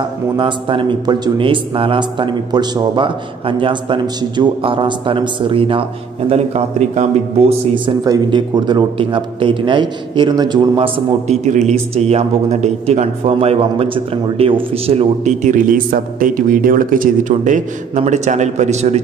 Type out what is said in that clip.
മൂന്നാം സ്ഥാനം ഇപ്പോൾ ജുനൈസ്, നാലാം സ്ഥാനം ഇപ്പോൾ ശോഭ, അഞ്ചാം സ്ഥാനം ഷിജു, ആറാം സ്ഥാനം സെറീന. എന്തായാലും കാത്തിരിക്കാം big boss season 5-ന്റെ കൂടുതൽ വോട്ടിംഗ് അപ്ഡേറ്റിനായി. ഇരുന്ന ജൂൺ മാസം OTT release ചെയ്യാൻ പോകുന്ന ഡേറ്റ് കൺഫേമായ വമ്പൻ ചിത്രങ്ങളുടെ official OTT release update വീഡിയോകളൊക്കെ ചെയ്തിട്ടുണ്ട്. നമ്മുടെ ചാനൽ പരിശോധിച്ച്.